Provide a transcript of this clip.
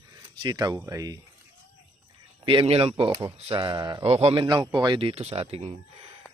sitaw ay PM nyo lang po ako o comment lang po kayo dito sa ating.